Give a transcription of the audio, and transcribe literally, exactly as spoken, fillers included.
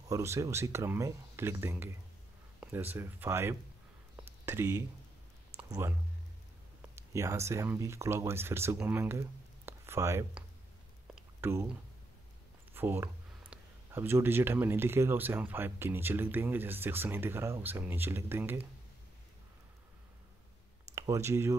और उसे उसी क्रम में लिख देंगे, जैसे five three one. यहाँ से हम भी क्लॉकवाइज फिर से घूमेंगे, five to four. अब जो डिजिट हमें नहीं दिखेगा उसे हम फाइव के नीचे लिख देंगे, जैसे सिक्स नहीं दिख रहा उसे हम नीचे लिख देंगे। और ये जो।